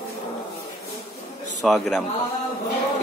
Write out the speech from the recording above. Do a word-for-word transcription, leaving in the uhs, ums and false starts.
सौ ग्राम का।